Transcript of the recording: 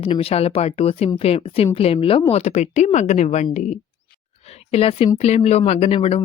నిమిషాల పాటు సిమ్ ఫ్లేమ్లో మూత పెట్టి మగ్గనివ్వండి. ఇలా సిమ్ ఫ్లేమ్లో మగ్గనివ్వడం.